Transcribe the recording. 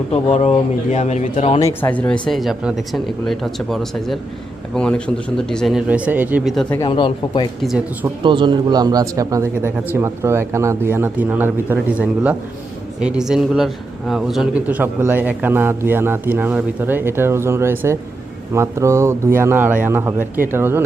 ছোটো বড় মিডিয়ামের ভিতরে অনেক সাইজ রয়েছে। এই যে আপনারা দেখছেন এগুলো, এটা হচ্ছে বড় সাইজের এবং অনেক সুন্দর সুন্দর ডিজাইনের রয়েছে। এটির ভিতর থেকে আমরা অল্প কয়েকটি, যেহেতু ছোট্ট ওজনেরগুলো আমরা আজকে আপনাদেরকে দেখাচ্ছি, মাত্র 1 আনা, 2 আনা, 3 আনার ভিতরে ডিজাইনগুলো। এই ডিজাইনগুলোর ওজন কিন্তু সবগুলাই 1 আনা, 2 আনা, 3 আনার ভিতরে। এটার ওজন রয়েছে মাত্র 2 আনা, 2.5 আনা হবে আর কি এটার ওজন।